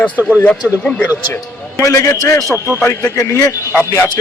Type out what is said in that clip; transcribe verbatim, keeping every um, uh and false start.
আস্তে করে যাচ্ছে, দেখুন বেরোচ্ছে। সময় লেগেছে সতেরো তারিখ থেকে নিয়ে আপনি আজকে।